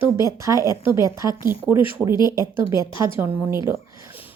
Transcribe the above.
ব্যথা, এত ব্যথা, কী করে শরীরে এত ব্যথা জন্ম নিল।